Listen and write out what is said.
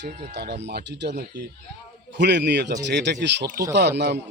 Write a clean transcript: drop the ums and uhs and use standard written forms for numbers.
যে তারা মাটিটা নাকি খুলে নিয়ে যাচ্ছে, এটা কি সত্যতা না?